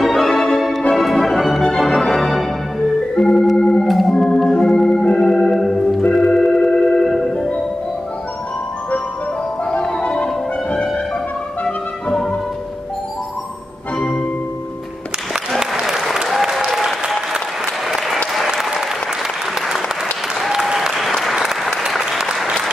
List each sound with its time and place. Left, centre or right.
0.1 s music: centre
1.9 s organ: centre
3.2 s organ: centre
3.8 s organ: centre
6.1 s music: centre
9.7 s music: centre
13.9 s music: centre
15.6 s applause: centre
20.5 s applause: centre